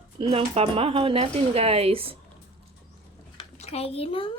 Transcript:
Ng pamahaw natin, guys. Kay ginawa.